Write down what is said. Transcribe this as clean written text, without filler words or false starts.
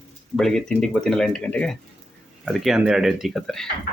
ಬೆಳಗ್ಗೆ ತಿಂಡಿಗೆ ಬರ್ತೀನಲ್ಲ 8 ಗಂಟೆಗೆ, ಅದಕ್ಕೆ ಒಂದೆರಡು ಎತ್ತಿಕತ್ತಾರೆ.